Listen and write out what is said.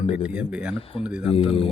ఉండేది. వెనక్కున్నది ఇదంతా.